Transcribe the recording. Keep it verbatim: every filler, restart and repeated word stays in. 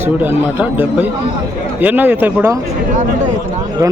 చూడు అనమాట. డెబ్బై. ఎన్నో ఈత ఇప్పుడు? రెండు.